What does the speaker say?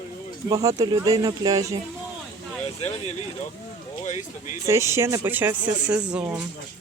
Багато людей на пляжі. Це ще не почався сезон.